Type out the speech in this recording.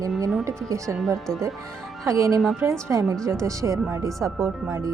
ನಿಮಗೆ ನೋಟಿಫಿಕೇಷನ್ ಬರ್ತದೆ. ಹಾಗೆ ನಿಮ್ಮ ಫ್ರೆಂಡ್ಸ್, ಫ್ಯಾಮಿಲಿ ಜೊತೆ ಶೇರ್ ಮಾಡಿ, ಸಪೋರ್ಟ್ ಮಾಡಿ.